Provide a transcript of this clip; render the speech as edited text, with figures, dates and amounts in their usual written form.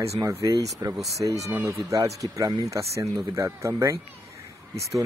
Mais uma vez para vocês uma novidade que para mim está sendo novidade também. Estou